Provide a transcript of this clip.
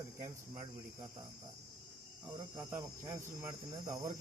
Cancel ಮಾಡಿಬಿಡಿ ಖಾತಾ ಅಂತ. ಅವರು ಖಾತಾ ಕ್ಯಾನ್ಸಲ್ ಮಾಡ್ತೀನಿ ಅಂತ ಅವ್ರ.